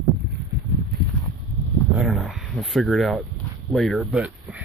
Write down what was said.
I don't know. I'll figure it out later, but